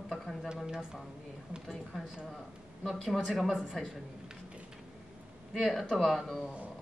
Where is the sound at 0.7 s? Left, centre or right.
Centre.